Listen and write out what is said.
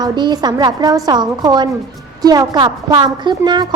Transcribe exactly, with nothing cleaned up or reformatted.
าวดีสำหรับเราสองคน เกี่ยวกับความคืบหน้า